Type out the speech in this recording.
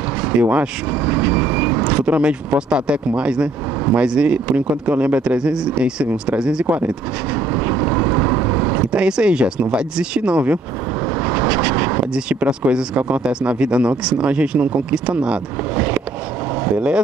Eu acho. Futuramente posso estar até com mais, né? Mas por enquanto que eu lembro é 300, é isso aí, uns 340. Então é isso aí, Gerson. Não vai desistir não, viu? Não vai desistir pelas coisas que acontecem na vida não, que senão a gente não conquista nada. Beleza?